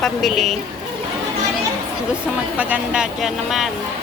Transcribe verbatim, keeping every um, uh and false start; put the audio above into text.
Pambili. Gusto magpaganda dyan naman.